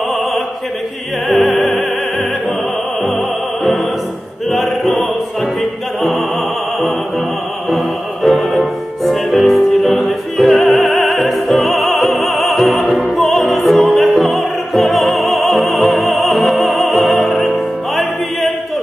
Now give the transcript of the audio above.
Que me quieras, la rosa que engalana se vestirá de fiesta con su mejor color. Al viento.